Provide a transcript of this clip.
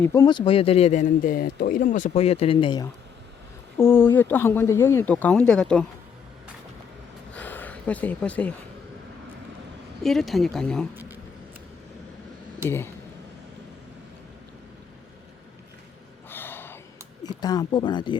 이쁜 모습 보여드려야 되는데 또 이런 모습 보여드렸네요. 여기 또 한 군데, 여기는 또 가운데가 또 보세요, 보세요. 이렇다니까요. 이래. 다 안 뽑아놔도.